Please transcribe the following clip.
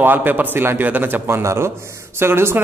Wall papers ఇలాంటివి ఏదైనా చెప్పమన్నారు. సో ఇక్కడ చూసుకుంటే.